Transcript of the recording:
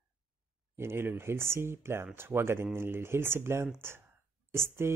ينقله ال healthy plant. وجد ان ال healthy plant stay.